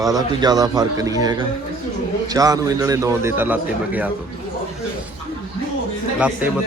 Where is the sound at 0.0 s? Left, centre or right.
Centre.